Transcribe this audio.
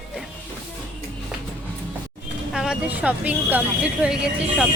আমাদের shopping complete হয়ে গেছে সব।